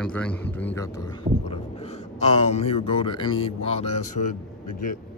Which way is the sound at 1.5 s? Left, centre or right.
Left.